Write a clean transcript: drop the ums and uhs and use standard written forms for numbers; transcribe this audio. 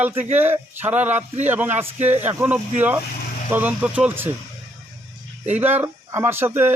কাল থেকে সারা রাত্রি এবং আজকে এখন অবধিও তদন্ত চলছে। এইবার আমার সাথে।